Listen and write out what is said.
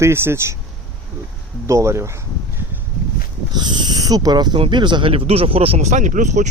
Тисяч доларів. Супер автомобіль, взагалі в дуже хорошому стані. Плюс хочу.